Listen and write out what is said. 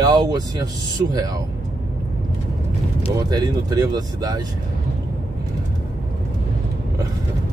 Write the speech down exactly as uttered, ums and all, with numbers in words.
Algo assim é surreal. Vamos até ali no trevo da cidade.